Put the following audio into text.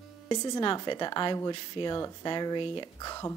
This is an outfit that I would feel very